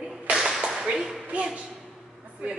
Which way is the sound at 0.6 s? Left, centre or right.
Centre.